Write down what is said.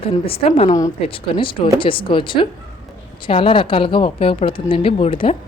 కనిపిస్తే మనం తెచ్చుకొని స్టోర్ చేసుకోవచ్చు. చాలా రకాలుగా ఉపయోగపడుతుందండి బూడిద.